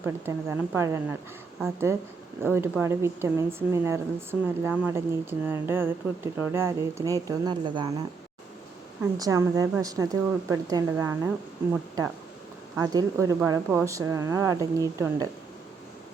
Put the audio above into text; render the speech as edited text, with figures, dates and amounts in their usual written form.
ഉൾപ്പെടുത്തേണ്ടതാണ് പഴങ്ങൾ. അത് ഒരുപാട് വിറ്റമിൻസും മിനറൽസും എല്ലാം അടങ്ങിയിരിക്കുന്നതുകൊണ്ട് അത് കുട്ടികളുടെ ആരോഗ്യത്തിന് ഏറ്റവും നല്ലതാണ്. അഞ്ചാമതായി ഭക്ഷണത്തിൽ ഉൾപ്പെടുത്തേണ്ടതാണ് മുട്ട. അതിൽ ഒരുപാട് പോഷകങ്ങൾ അടങ്ങിയിട്ടുണ്ട്.